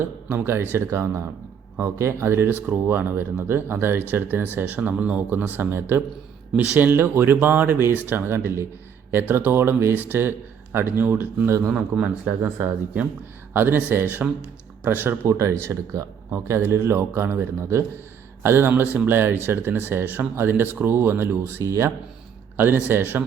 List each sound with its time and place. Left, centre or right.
0.3 s speech: right
11.7 s a man's voice: centre
12.2 s speech: centre; by 21.6 s right
21.6 s speech: right
22.5 s speech: right